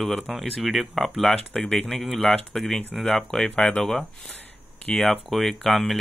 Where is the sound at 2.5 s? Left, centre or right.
Centre.